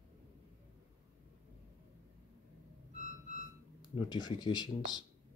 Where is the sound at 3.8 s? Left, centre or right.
Centre.